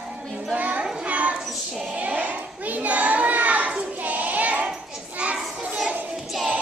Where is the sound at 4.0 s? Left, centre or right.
Right.